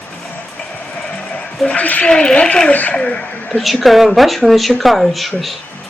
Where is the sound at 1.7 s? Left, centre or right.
Left.